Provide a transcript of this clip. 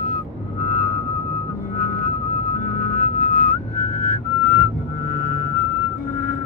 (no speech)